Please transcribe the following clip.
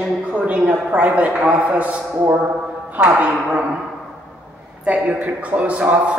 Including a private office or hobby room that you could close off.